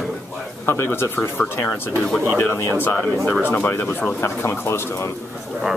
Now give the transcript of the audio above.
How big was it for Terrence to do what he did on the inside? I mean, there was nobody that was really kind of coming close to him.